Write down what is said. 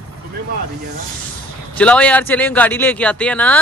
तुम्हें मार दिया ना। चलाओ यार, चलें गाड़ी लेके आते हैं ना।